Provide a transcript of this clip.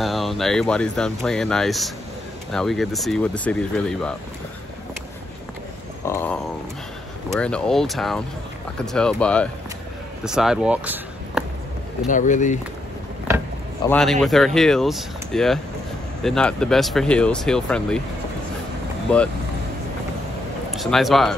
Everybody's done playing nice. Now we get to see what the city is really about. We're in the old town. I can tell by the sidewalks. They're not really aligning with her heels. Yeah, they're not the best for heels, heel friendly, but it's a nice vibe.